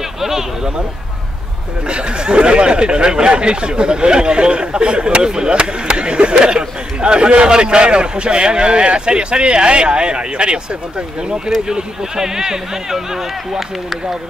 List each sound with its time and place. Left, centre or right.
0.2 s a sound: centre
1.9 s speech: right
11.6 s speech: right